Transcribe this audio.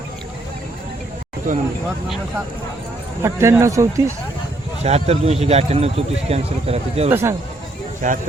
तो number. 9834. 76200 9834 cancel करा त्याच्यावर. सांग. 76.